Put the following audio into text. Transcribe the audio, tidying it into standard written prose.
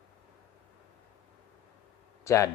Jadi